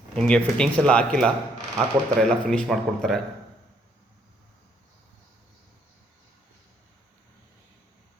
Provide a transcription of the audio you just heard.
ನಿಮಗೆ ಫಿಟ್ಟಿಂಗ್ಸ್ ಎಲ್ಲ ಹಾಕಿಲ್ಲ, ಹಾಕ್ಕೊಡ್ತಾರೆ, ಎಲ್ಲ ಫಿನಿಶ್ ಮಾಡಿಕೊಡ್ತಾರೆ.